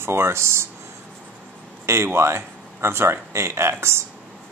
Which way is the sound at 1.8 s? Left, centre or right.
Right.